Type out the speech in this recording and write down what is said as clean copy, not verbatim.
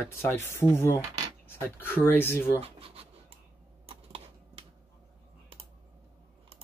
Ça va être fou, bro. Ça va être crazy, bro.